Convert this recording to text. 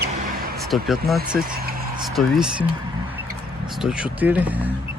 115, 108, 104.